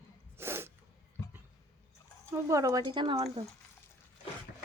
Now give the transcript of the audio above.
ও বড় বাটি কেন আমার তো।